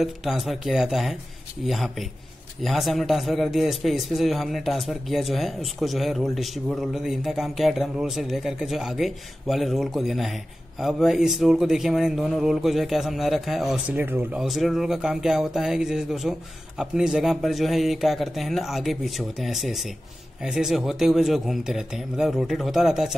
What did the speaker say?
Transfer किया जाता है। यहाँ पे यहाँ से हमने ट्रांसफ़र कर दिया इस पे से जो हमने ट्रांसफ़र किया जो है उसको जो है role distribute role, इनका काम क्या है, ड्रम रोल से लेकर के जो आगे वाले रोल को देना है। अब इस रोल को देखिए, मैंने इन दोनों रोल को जो है क्या समझा रखा है, oscillate role. Oscillate role का काम क्या होता है कि जैसे दोस्तों अपनी जगह पर जो है ये क्या करते हैं ना, आगे पीछे होते हैं, ऐसे ऐसे ऐसे ऐसे होते हुए जो घूमते रहते हैं, मतलब रोटेट होता रहता है।